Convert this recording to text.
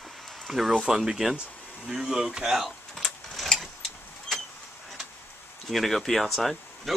The real fun begins. New locale. You gonna go pee outside?